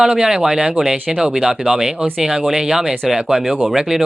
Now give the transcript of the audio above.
လို့မရတဲ့ဝိုင်လန်ကိုလည်းရှင်းထုတ်ပြီးသားဖြစ်သွားမယ်။အိုစင်ဟန်ကိုလည်းရမယ်ဆိုတဲ့အကွက်မျိုးကို Reclito